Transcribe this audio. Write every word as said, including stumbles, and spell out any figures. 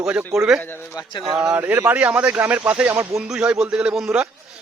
যোগাযোগ করবে। আর এর বাড়ি আমাদের গ্রামের পাশেই, আমার বন্ধুই হয় বলতে গেলে বন্ধুরা।